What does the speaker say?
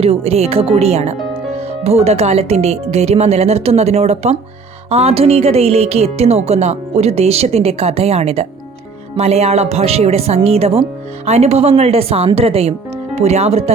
ഒരു രേഖ കൂടിയാണ്. ഭൂതകാലത്തിന്റെ ഗരിമ നിലനിർത്തുന്നതിനോടൊപ്പം ആധുനികതയിലേക്ക് എത്തിനോക്കുന്ന ഒരു ദേശത്തിന്റെ കഥയാണിത്. മലയാള ഭാഷയുടെ സംഗീതവും അനുഭവങ്ങളുടെ സാന്ദ്രതയും പുരാവൃത്ത.